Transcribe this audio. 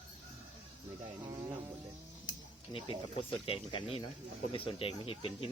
ไม่ได้นี่มันเน่าหมดเลย อันนี้เป็นกับคนสนใจเหมือนกันนี่เนาะคนไม่สนใจไม่ใช่เป็นที่